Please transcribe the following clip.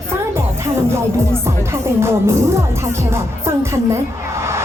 ฝ้าแดดทาลำไยดูดีใสทาแตงโมมีริ้วรอยทาแครอทฟังทันไหม